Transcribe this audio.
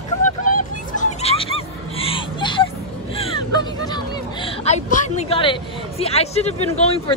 Come on, come on, please, yes! Yes! Let me go down here. I finally got it. See, I should have been going for